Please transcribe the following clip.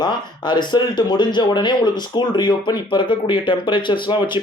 Result முடிஞ்ச உடனே உங்களுக்கு ஸ்கூல் ரீஓப்பன். இப்போ இருக்கக்கூடிய டெம்பரேச்சர்ஸ்லாம் வச்சு.